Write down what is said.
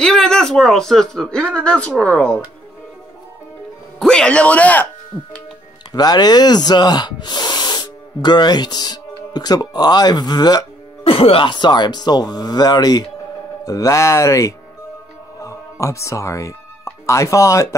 Even in this world, system. Even in this world. Great, I leveled up! That is, great. Except I'm sorry, I'm still very, very... I'm sorry. I thought